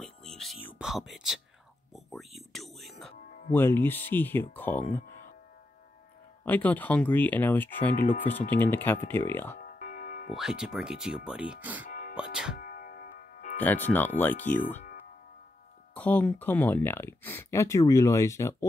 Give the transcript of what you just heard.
It leaves you, puppet. What were you doing? Well, you see here, Kong. I got hungry and I was trying to look for something in the cafeteria. Well, hate to break it to you, buddy, but that's not like you. Kong, come on now. You have to realize that